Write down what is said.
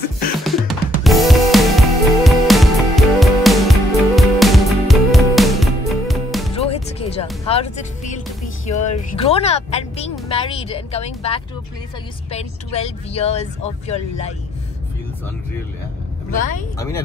Rohit Sukheja, how does it feel to be here, grown up and being married and coming back to a place where you spent 12 years of your life? Feels unreal, yeah. Why? I mean, I